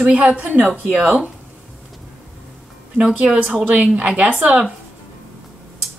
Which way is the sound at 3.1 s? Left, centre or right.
Right.